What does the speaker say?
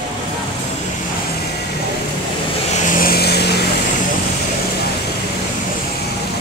(no speech)